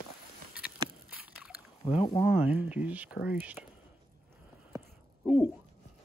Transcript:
Without line, Jesus Christ. Ooh.